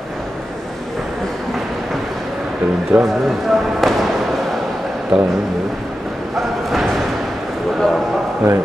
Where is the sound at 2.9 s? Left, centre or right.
Right.